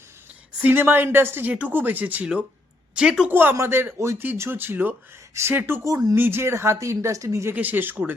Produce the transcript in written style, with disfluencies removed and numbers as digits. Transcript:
Cinema industry যেটুকু বেঁচে ছিল, যেটুকু আমাদের ঐতিহ্য ছিল, সেটুকু নিজের হাতে ইন্ডাস্ট্রি নিজেকে শেষ করে।